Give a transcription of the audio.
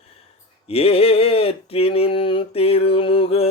ஏற்றினின் திருமுக.